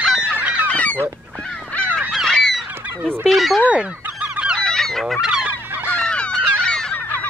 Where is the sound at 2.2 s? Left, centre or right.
Centre.